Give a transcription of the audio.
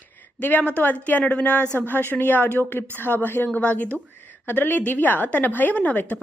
ದಿವ್ಯಾ ಮತ್ತು ಆದಿತ್ಯ ನಡುವಿನ ಸಂಭಾಷಣೆಯ ಆಡಿಯೋ ಕ್ಲಿಪ್ ಸಹ ಬಹಿರಂಗವಾಗಿದ್ದು, ಅದರಲ್ಲಿ ದಿವ್ಯಾ ತನ್ನ ಭಯವನ್ನು ವ್ಯಕ್ತಪಡಿಸಿದ್ದಾರೆ.